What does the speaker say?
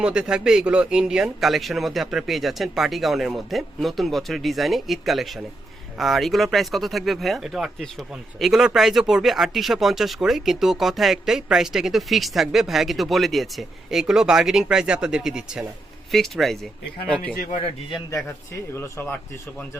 মধ্যে থাকবে। এগুলো ইন্ডিয়ান কালেকশনের মধ্যে আপনারা পেয়ে যাচ্ছেন, পার্টি গাউনের মধ্যে, নতুন বছরের ডিজাইনে, ঈদ কালেকশনে। আর এগুলোর প্রাইস কত থাকবে ভাইয়া? এটা 3850। এগুলোর প্রাইসও পড়বে 3850 করে, কিন্তু কথা একটাই, প্রাইসটা কিন্তু ফিক্সড থাকবে, ভাইয়া কিন্তু বলে দিয়েছে। এগুলো বার্গেনিং প্রাইসে আপনাদেরকে দিচ্ছে না, ফিক্সড প্রাইসে। এখানে আমি যে কয়টা ডিজাইন দেখাচ্ছি এগুলো সব 3850।